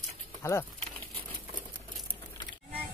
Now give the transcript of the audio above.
Hello.